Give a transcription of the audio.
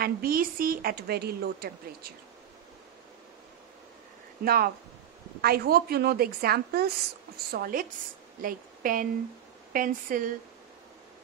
And BC at very low temperature. Now, I hope you know the examples of solids like pen, pencil,